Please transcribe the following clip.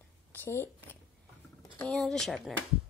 Cake, and a sharpener.